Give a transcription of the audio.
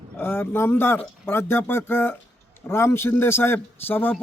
नामदार प्राध्यापक राम शिंदे साहेब सभापती.